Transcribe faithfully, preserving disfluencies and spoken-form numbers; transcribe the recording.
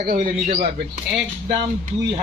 টাকা হইলে নিতে পারবেন, একদম দুই।